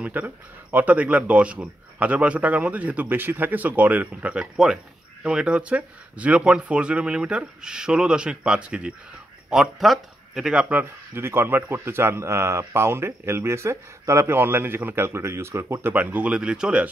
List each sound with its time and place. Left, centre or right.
0.0 s speech: right
9.5 s speech: centre
10.7 s speech: right
15.9 s speech: right